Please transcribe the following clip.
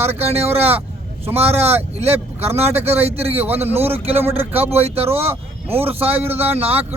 ಕಾರ್ಖಾನೆಯವರ ಸುಮಾರು ಇಲ್ಲೇ ಕರ್ನಾಟಕ ರೈತರಿಗೆ ಒಂದು 100 ಕಿಲೋಮೀಟರ್ ಕಬ್ಬು ಒಯ್ತಾರೋ 3400.